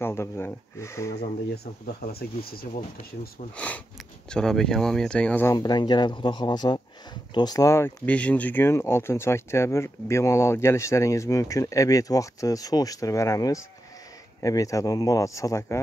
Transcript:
Qoldi bizani. Ertaga azonda kelsam, xudo xohlasa, kechacha bo'lib tashlaymiz buni. Jo'rabek ham ertaga azon bilan keladi, xudo xohlasa. Do'stlar, 5-kun, 6 oktyabr, bemalol kelishlaringiz mumkin. Obed vaqti sovishtirib beramiz. Obed adam bo'ladi sadaqa.